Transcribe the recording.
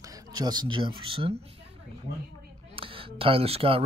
Justin Jefferson. Tyler Scott.